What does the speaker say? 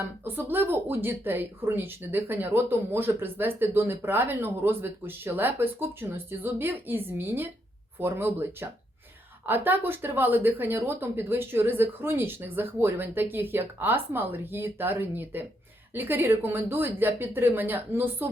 Особливо у дітей хронічне дихання ротом може призвести до неправильного розвитку щелепи, скупченості зубів і зміні форми обличчя. А також тривале дихання ротом підвищує ризик хронічних захворювань, таких як астма, алергії та риніти. Лікарі рекомендують для підтримання носового